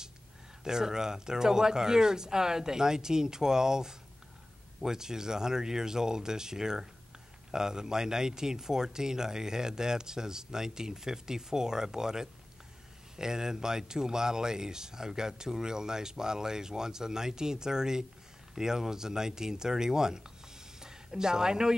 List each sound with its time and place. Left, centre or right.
0.7 s speech: centre